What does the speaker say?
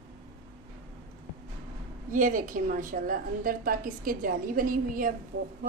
ये देखें माशाल्लाह अंदर तक इसके जाली बनी हुई है, बहुत।